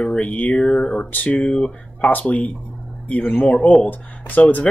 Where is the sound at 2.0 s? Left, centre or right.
Left.